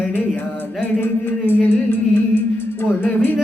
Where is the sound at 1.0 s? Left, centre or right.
Left.